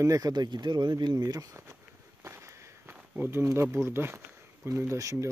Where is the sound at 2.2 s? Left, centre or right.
Right.